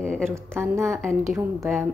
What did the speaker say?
ሩታና እንዲሁም።